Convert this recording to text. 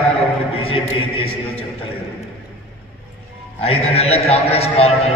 BJP ఏం చేసిందో చెప్తలేదు. 5 నెలల కాంగ్రెస్ పాలనలో.